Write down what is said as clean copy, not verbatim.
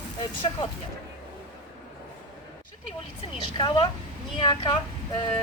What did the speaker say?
Przechodnia. Przy tej ulicy mieszkała niejaka